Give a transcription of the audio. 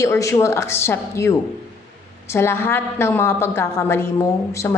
Or she will accept you sa lahat ng mga pagkakamali mo, sa